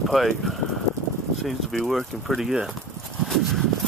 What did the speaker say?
Pipe seems to be working pretty good.